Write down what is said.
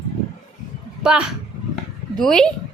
বাহ, দুই।